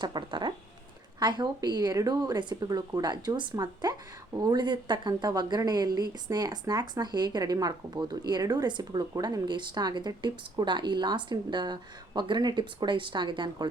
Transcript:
ಇಷ್ಟಪಡ್ತಾರೆ. I hope ಈ ಎರಡೂ ರೆಸಿಪಿಗಳು ಕೂಡ, ಜ್ಯೂಸ್ ಮತ್ತು ಉಳಿದಿರ್ತಕ್ಕಂಥ ಒಗ್ಗರಣೆಯಲ್ಲಿ ಸ್ನ್ಯಾಕ್ಸ್ನ ಹೇಗೆ ರೆಡಿ ಮಾಡ್ಕೋಬೋದು, ಈ ಎರಡೂ ರೆಸಿಪಿಗಳು ಕೂಡ ನಿಮಗೆ ಇಷ್ಟ ಆಗಿದೆ. ಟಿಪ್ಸ್ ಕೂಡ, ಈ ಲಾಸ್ಟಿನ ಒಗ್ಗರಣೆ ಟಿಪ್ಸ್ ಕೂಡ ಇಷ್ಟ ಆಗಿದೆ ಅಂದ್ಕೊಳ್ತೀನಿ.